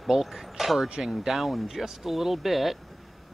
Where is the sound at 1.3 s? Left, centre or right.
Centre.